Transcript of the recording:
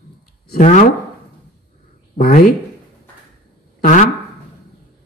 6 7 8.